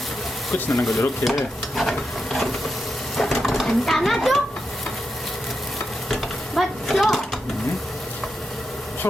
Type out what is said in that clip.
끝이 나는 거죠. 이렇게. 간단하죠? 맞죠?